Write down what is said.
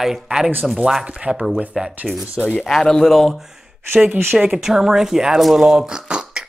Adding some black pepper with that too. So you add a little shaky shake of turmeric, you add a little